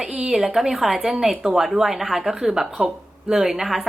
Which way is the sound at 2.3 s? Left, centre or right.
Right.